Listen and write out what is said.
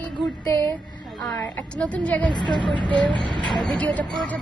ঘুরতে আর একটা নতুন জায়গা এক্সপ্লোর করতে। আর ভিডিওটা পুরোটা।